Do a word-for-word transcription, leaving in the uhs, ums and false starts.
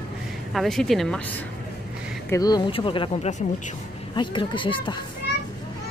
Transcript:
A ver si tienen más. Que dudo mucho porque la compré hace mucho. Ay, creo que es esta.